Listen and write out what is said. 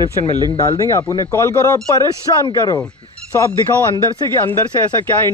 Description में link डाल देंगे, आप उन्हें कॉल करो और परेशान करो। सो आप दिखाओ अंदर से कि अंदर से ऐसा क्या।